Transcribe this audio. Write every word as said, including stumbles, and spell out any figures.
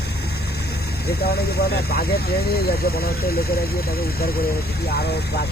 যে কারণে কি বলে বাঘে টেনে নিয়ে গেছে, বন দপ্তরের লোকেরা গিয়ে তাকে উদ্ধার করে এনেছে। কি আরও বাঘ।